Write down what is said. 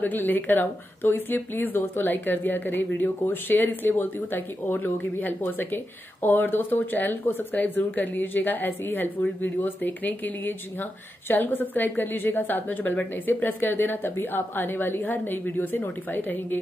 लोगों के लिए लेकर आऊँ। तो इसलिए प्लीज दोस्तों लाइक कर दिया करें वीडियो को, शेयर इसलिए बोलती हूँ ताकि और लोगों की भी हेल्प हो सके। और दोस्तों चैनल को सब्सक्राइब जरूर कर लीजिएगा ऐसी ही हेल्पफुल वीडियोस देखने के लिए। जी हाँ, चैनल को सब्सक्राइब कर लीजिएगा, साथ में जो बेल बटन है इसे प्रेस कर देना, तभी आप आने वाली हर नई वीडियो से नोटिफाई रहेंगे।